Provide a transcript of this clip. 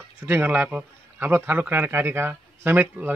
Shooting गर्न लागेको हाम्रो थारू क्रान्तिकारीका समेत।